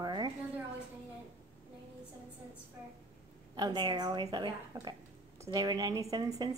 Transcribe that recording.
No, they're always 97 cents for. Oh, they're always that way? Yeah. Okay. So they were 97 cents.